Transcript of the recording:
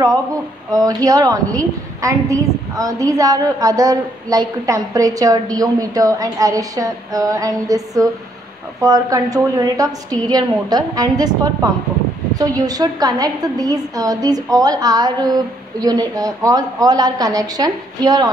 Probe here only, and these are other like temperature, duometer and aeration, and this for control unit of steerer motor, and this for pump. So you should connect these all are unit, all are connection here.